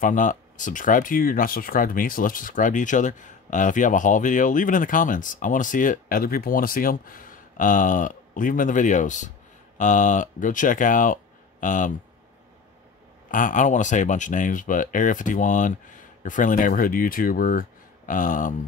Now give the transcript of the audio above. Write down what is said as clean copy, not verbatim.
I'm not subscribed to you, you're not subscribed to me, so let's subscribe to each other. If you have a haul video, leave it in the comments. I want to see it. Other people want to see them. Leave them in the videos. Go check out, I don't want to say a bunch of names, but Area 51, your friendly neighborhood YouTuber,